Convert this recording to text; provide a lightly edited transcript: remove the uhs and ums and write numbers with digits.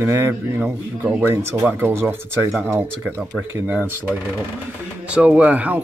In here, you know, you've got to wait until that goes off to take that out, to get that brick in there and slate it up. So how